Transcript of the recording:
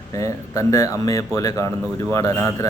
തന്റെ അമ്മയെപ്പോലെ കാണുന്ന ഒരുപാട് അനാഥരായ.